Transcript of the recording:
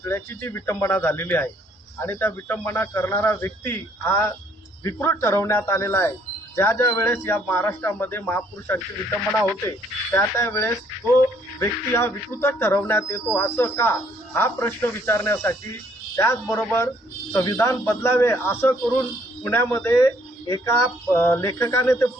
पुतळ्याची जी विटंबना झालेली आहे आणि त्या विटंबना करणारा व्यक्ती हा विकृत ठरवण्यात आलेला आहे. ज्या ज्या वेळेस या महाराष्ट्रामध्ये महापुरुषांची विटंबना होते, त्या त्या वेळेस तो व्यक्ती हा विकृतच ठरवण्यात येतो, असं का, हा प्रश्न विचारण्यासाठी, त्याचबरोबर संविधान बदलावे असं करून पुण्यामध्ये एका लेखकाने ते.